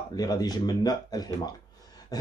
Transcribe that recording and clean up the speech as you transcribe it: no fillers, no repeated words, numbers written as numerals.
اللي غادي يجملنا الحمار.